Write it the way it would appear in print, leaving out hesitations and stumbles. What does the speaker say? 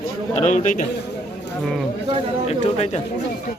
আরো উঠাইতা, একটু উঠাইতা।